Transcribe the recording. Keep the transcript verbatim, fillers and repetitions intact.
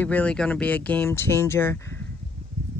Really gonna be a game changer.